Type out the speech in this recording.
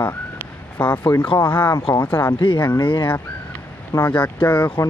ฝ่าฝืนข้อห้ามของสถานที่แห่งนี้นะครับ นอกจากเจอคน